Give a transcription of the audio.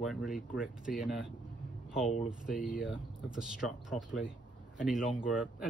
Won't really grip the inner hole of the strut properly any longer.